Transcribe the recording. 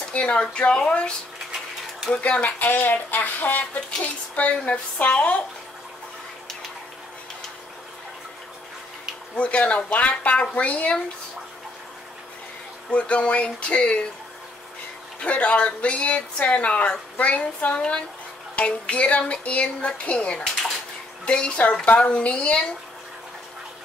In our jars, we're going to add a half a teaspoon of salt. We're going to wipe our rims. We're going to put our lids and our rings on and get them in the canner. These are bone in.